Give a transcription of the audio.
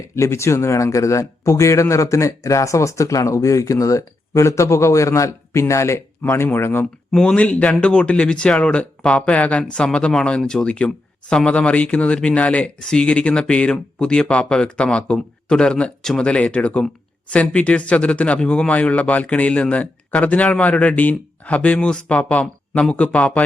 ലഭിച്ചു എന്ന് വേണം കരുതാൻ. പുകയുടെ നിറത്തിന് രാസവസ്തുക്കളാണ് ഉപയോഗിക്കുന്നത്. വെളുത്ത പുക ഉയർന്നാൽ പിന്നാലെ മണി മുഴങ്ങും. 3-ൽ 2 വോട്ട് ലഭിച്ചയാളോട് പാപ്പയാകാൻ സമ്മതമാണോ എന്ന് ചോദിക്കും. സമ്മതമറിയിക്കുന്നതിന് പിന്നാലെ സ്വീകരിക്കുന്ന പേരും പുതിയ പാപ്പ വ്യക്തമാക്കും. തുടർന്ന് ചുമതല ഏറ്റെടുക്കും. സെന്റ് പീറ്റേഴ്സ് ചതുരത്തിന് അഭിമുഖമായുള്ള ബാൽക്കണിയിൽ നിന്ന് കർദിനാൾമാരുടെ ഡീൻ ഹബേമൂസ് പാപ്പാം, നമുക്ക് പാപ്പ.